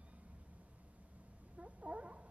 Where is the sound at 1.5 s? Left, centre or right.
Right.